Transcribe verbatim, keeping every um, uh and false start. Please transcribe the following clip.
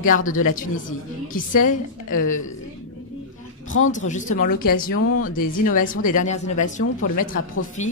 Garde de la Tunisie, qui sait euh, prendre justement l'occasion des innovations, des dernières innovations, pour le mettre à profit.